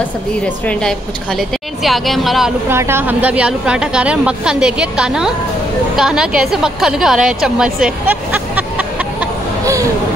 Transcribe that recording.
सभी रेस्टोरेंट आए, कुछ खा लेते हैं। फ्रेंड्स ये आ गए हमारा आलू पराठा, हमजा भी आलू पराठा खा रहे हैं। और मक्खन देखिए, कान्हा कान्हा कैसे मक्खन खा रहा है चम्मच से।